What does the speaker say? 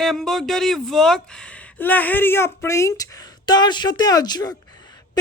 Embroidery work, Leheriya print, তার সাথে আজরাক।